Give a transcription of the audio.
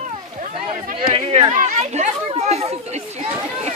Right here.